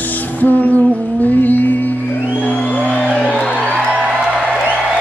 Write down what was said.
Follow me.